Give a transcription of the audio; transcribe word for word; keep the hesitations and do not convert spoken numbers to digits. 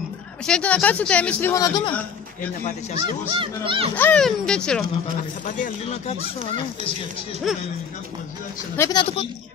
Θέλετε να κάτσετε εμείς λίγο να δούμε; Ε, να πάτε κι αλλού. Ε, δεν ξέρω. Θα πάτε αλλού να κάτσω, ναι. Πρέπει να το πω.